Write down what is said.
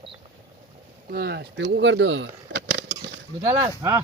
બસ ભેગું કરી દો હવે. બુધાલાલ. હા.